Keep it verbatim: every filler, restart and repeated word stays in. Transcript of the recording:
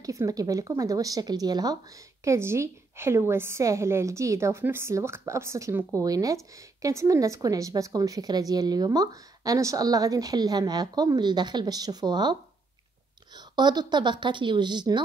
كيف ما كيبان لكم هذا هو الشكل ديالها، كتجي حلوة ساهله لذيذة وفي نفس الوقت بابسط المكونات. كنتمنى تكون عجبتكم الفكرة ديال اليوم. أنا ان شاء الله غادي نحلها معكم من الداخل باش تشوفوها. وهادو الطبقات اللي وجدنا.